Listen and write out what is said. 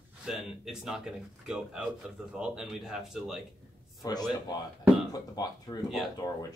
Then it's not going to go out of the vault, and we'd have to like throw it. Push the bot, put the bot through the vault door, which.